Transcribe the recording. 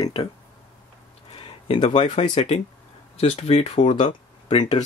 Printer. In the Wi-Fi setting, just wait for the printer.